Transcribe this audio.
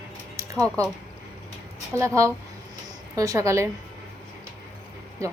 খাও খাও, কলা খাও রোজ সকালে। যাও।